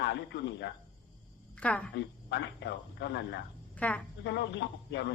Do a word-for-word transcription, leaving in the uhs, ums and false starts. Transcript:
หรือตัวนี้ละ ค่ะ อันฝันแล้วเท่านั้นล่ะ ค่ะ แล้วเรายิงเดียว